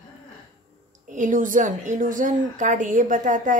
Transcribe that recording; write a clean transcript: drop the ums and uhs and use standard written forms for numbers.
Illusion card ये बताता।